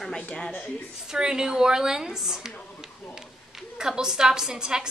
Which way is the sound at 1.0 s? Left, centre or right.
Centre.